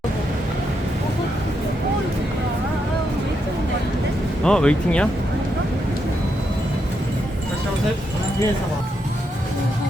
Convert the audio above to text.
어, waiting이야?